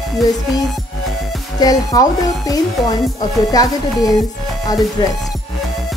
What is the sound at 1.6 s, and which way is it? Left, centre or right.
Speech, centre.